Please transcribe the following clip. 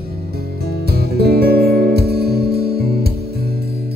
(no speech)